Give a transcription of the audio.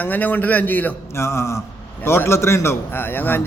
അങ്ങനെ കൊണ്ടല്ലോ 5 കിലോ. ആ ആ ആ ടോട്ടൽ എത്രയും ഉണ്ടാവും? ആ, ഞങ്ങൾ.